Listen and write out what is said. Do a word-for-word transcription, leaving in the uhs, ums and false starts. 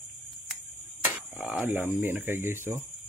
Ah, lami na kay guys oh.